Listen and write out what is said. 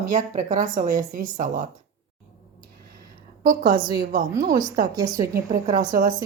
Як прикрасила я свій салат. Показую вам. Ну, ось так я сьогодні прикрасила.